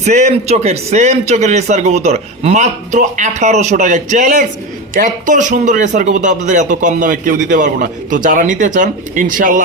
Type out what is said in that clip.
Same চোখের racer কবুতর মাত্র 1800 টাকায়। চ্যালেঞ্জ, এত সুন্দর রেসার কবুতর আপনাদের এত কম দামে কেউ দিতে পারবো না। তো যারা নিতে চান ইনশাআল্লাহ।